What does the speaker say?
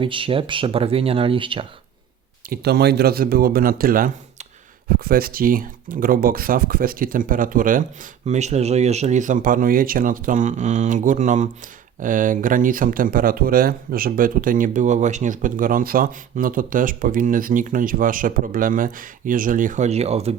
Się przebarwienia na liściach. I to, moi drodzy, byłoby na tyle w kwestii growboxa, w kwestii temperatury. Myślę, że jeżeli zapanujecie nad tą górną granicą temperatury, żeby tutaj nie było właśnie zbyt gorąco, no to też powinny zniknąć Wasze problemy, jeżeli chodzi o